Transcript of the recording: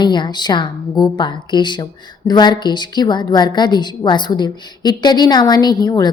श्याम, गोपाळ, केशव, द्वारकेश किंवा द्वारकाधीश, वासुदेव इत्यादी नावानेही ओळख.